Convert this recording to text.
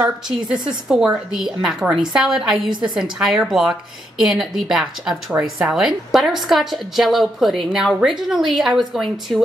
Sharp cheese. This is for the macaroni salad. I use this entire block in the batch of Troy salad. Butterscotch Jell-O pudding. Now, originally I was going to